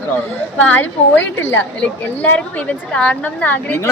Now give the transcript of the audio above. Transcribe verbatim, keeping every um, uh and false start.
അപ്പൊ ആരും പോയിട്ടില്ല. ലൈക്ക് എല്ലാവർക്കും ഇവന്റ്സ് കാണണം എന്ന് ആഗ്രഹിച്ച.